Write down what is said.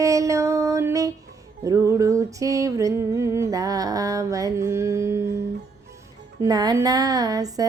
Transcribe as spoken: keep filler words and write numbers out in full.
ને રૂડું છે વૃંદાવન. નાના.